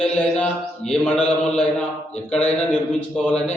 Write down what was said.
అయినా ఏ మండలంలో అయినా ఎక్కడైనా నిర్మించుకోవాలని.